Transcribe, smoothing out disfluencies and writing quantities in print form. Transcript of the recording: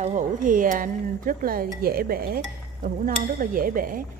Đậu hũ thì rất là dễ bể, đậu hũ non rất là dễ bể.